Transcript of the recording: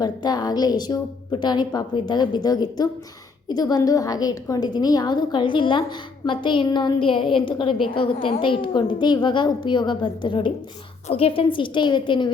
ಬರ್ತಾ ಆಗಲೇ ಯಶು ಪುಟಾಣಿ ಪಾಪು ಇದ್ದಾಗ ಬಿದ್ದೋಗಿತ್ತು. ಇದು ಬಂದು ಹಾಗೆ ಇಟ್ಕೊಂಡಿದ್ದೀನಿ, ಯಾವುದೂ ಕಳೆದಿಲ್ಲ. ಮತ್ತು ಇನ್ನೊಂದು ಎಂಥ ಕಡೆ ಬೇಕಾಗುತ್ತೆ ಅಂತ ಇಟ್ಕೊಂಡಿದ್ದೆ, ಇವಾಗ ಉಪಯೋಗ ಬಂತು ನೋಡಿ. ಓಕೆ ಫ್ರೆಂಡ್ಸ್, ಇಷ್ಟೇ ಇವತ್ತಿನ.